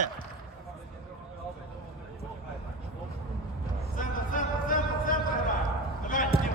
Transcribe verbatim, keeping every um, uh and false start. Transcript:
Центр, центр, центр, центр грай. Давай.